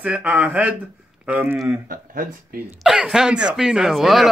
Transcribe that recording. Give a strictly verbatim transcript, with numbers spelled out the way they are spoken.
C'est un head. Euh, Hand spin. Hand spinner, voilà.